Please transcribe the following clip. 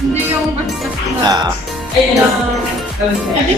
Hindi yung basta Ah.